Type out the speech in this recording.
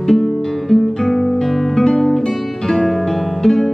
(no speech)